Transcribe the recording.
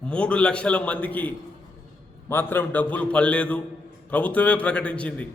3 లక్షల మందికి మాత్రం డబ్బులు పడలేదు. ప్రభుత్వమే ప్రకటించింది.